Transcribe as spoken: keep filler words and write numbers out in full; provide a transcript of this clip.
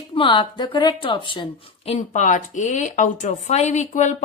Mark the correct option. In part A, out of five equal.